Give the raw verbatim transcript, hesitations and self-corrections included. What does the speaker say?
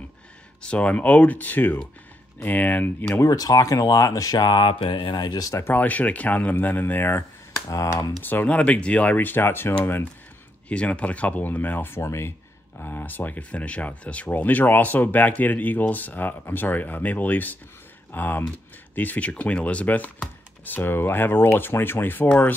So I'm owed two. And, you know, we were talking a lot in the shop, and, and I just, I probably should have counted them then and there. Um, so not a big deal. I reached out to him, and he's gonna put a couple in the mail for me, uh, so I could finish out this roll. And these are also backdated Eagles. Uh, I'm sorry, uh, Maple Leafs. Um, these feature Queen Elizabeth. So I have a roll of twenty twenty-fours.